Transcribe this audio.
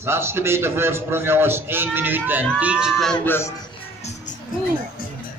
Laatste meter voorsprong jongens, 1 minuut en 10 seconden.